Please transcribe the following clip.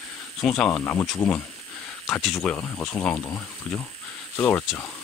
송상화 나무 죽으면 같이 죽어요. 이거 송상화도. 그죠? 썩어버렸죠.